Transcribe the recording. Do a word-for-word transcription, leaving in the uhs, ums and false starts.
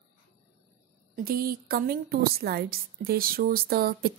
The coming two slides, they shows the picture.